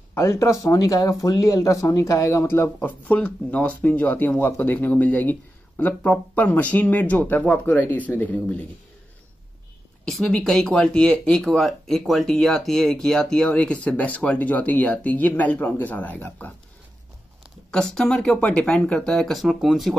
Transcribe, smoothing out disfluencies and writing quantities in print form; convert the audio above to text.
Ultrasonic आएगा, fully ultrasonic आएगा मतलब, और full nose pin जो आती है वो आपको देखने को मिल जाएगी। मतलब proper machine made जो होता है वो आपको वैरायटी इसमें देखने को मिलेगी। इसमें भी कई क्वालिटी है, एक क्वालिटी ये आती है, एक ये आती है, और एक इससे बेस्ट क्वालिटी जो आती है ये आती है। ये मेल्ट ब्राउन के साथ आएगा आपका। कस्टमर के ऊपर डिपेंड करता है कस्टमर कौन सी।